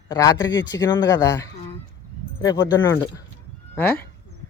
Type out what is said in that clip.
రాత్రికి చికెన్ ఉంది కదా, రేపు పొద్దున్న ఉండు.